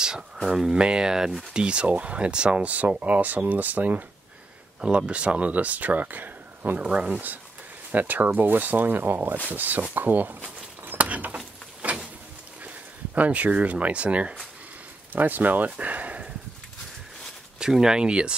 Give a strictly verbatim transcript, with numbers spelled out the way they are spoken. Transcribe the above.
A mad diesel. It sounds so awesome, this thing. I love the sound of this truck when it runs. That turbo whistling, oh, that's just so cool. I'm sure there's mice in there. I smell it. two ninety at